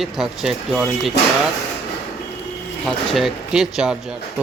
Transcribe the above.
থাকছে একটি warranty card, থাকছে একটি চার্জার। তো।